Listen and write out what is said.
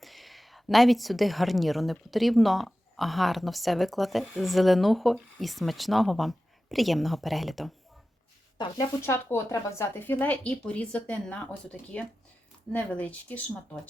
Навіть сюди гарніру не потрібно, гарно все виклати, зеленуху і смачного вам приємного перегляду. Так, для початку треба взяти філе і порізати на ось такі невеличкі шматочки.